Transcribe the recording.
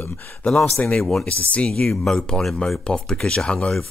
The last thing they want is to see you mope on and mope off because you're hungover.